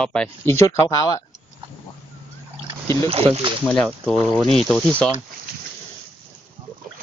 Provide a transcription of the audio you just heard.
ต่อไป อีกชุดขาวๆ อ่ะ กินลึก มาแล้ว ตัวนี้ตัวที่สอง